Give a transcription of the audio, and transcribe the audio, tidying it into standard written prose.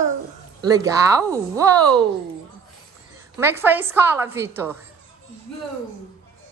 Legal? Uou! Como é que foi a escola, Vitor? Uou!